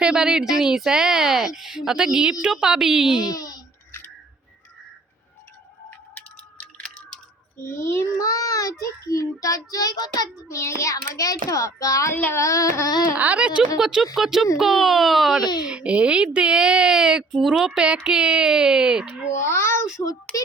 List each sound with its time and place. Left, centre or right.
0.0 s speech: centre
3.2 s a child's voice: left
7.6 s child singing: left
8.2 s child singing: left
10.5 s child singing: left
12.1 s speech: left
12.4 s child singing: left
12.9 s speech: left
13.1 s speech: centre
13.7 s speech: centre
15.6 s speech: centre
17.7 s speech: centre
19.5 s child singing: left